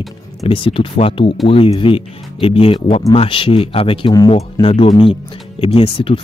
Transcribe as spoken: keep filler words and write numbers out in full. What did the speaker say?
Ebyen si toutfwa tou ou reve, ebyen w ap mache avèk yon mò nan dòmi, ebyen si tout.